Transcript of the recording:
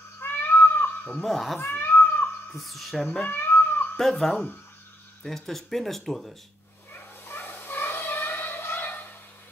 É uma ave que se chama pavão. Tem estas penas todas.